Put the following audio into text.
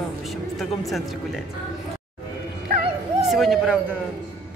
В общем, в торговом центре гулять. Сегодня, правда,